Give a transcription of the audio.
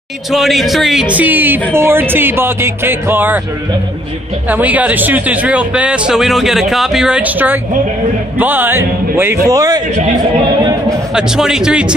23 T4T bucket kit car. And we got to shoot this real fast so we don't get a copyright strike. But wait for it. A 23T.